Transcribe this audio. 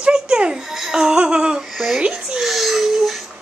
Right there. Oh, where is he?